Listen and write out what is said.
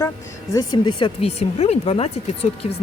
За 78 гривень 12% знижки.